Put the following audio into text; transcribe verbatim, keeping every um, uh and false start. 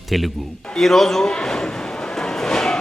Telugu. ఈరోజు.